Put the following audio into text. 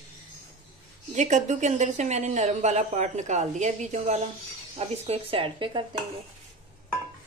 ये कद्दू के अंदर से मैंने नरम वाला पार्ट निकाल दिया, बीजों वाला। अब इसको एक साइड पे कर देंगे।